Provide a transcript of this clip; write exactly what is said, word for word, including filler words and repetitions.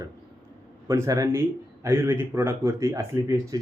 पण सरांनी आयुर्वेदिक प्रोडक्टवरती असलीपियसचे.